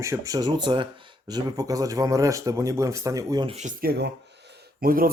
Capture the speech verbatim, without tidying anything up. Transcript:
Się przerzucę, żeby pokazać Wam resztę, bo nie byłem w stanie ująć wszystkiego. Moi drodzy,